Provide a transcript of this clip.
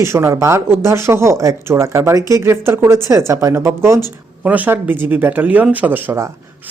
সোনার বার উদ্ধার সহ এক চোরা কারবারিকে গ্রেফতার করেছে চাঁপাইনবাবগঞ্জ ৫৯ বিজিবি ব্যাটালিয়ন সদস্যরা।